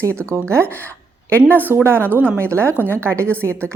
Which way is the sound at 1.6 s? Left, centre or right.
Right.